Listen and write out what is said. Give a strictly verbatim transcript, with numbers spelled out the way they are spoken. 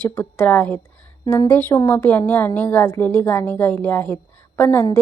पुत्र आहेत. नंदेश उमप यांनी अनेक गाजलेली गाणी गायली आहेत. पण नंदेश.